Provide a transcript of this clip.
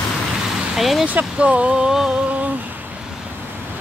Ayan yung shop ko.